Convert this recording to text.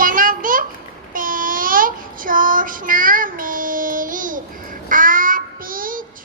எனது பெயர் சோஷ்னா மேரி. ஆபி.